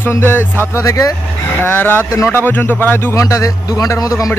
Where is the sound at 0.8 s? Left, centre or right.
Left.